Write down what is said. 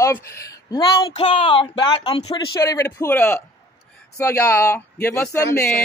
Wrong car, but I'm pretty sure they ready to put up. So y'all, give us a minute.